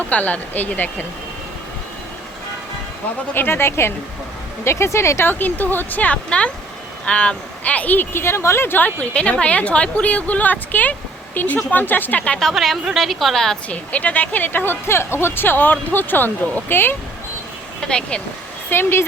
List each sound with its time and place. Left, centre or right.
0.1 s speech: centre
3.3 s speech: left
12.4 s a woman's voice: centre
13.7 s speech: centre
17.7 s speech: centre
18.7 s speech: left